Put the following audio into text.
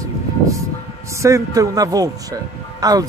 Sente una voce.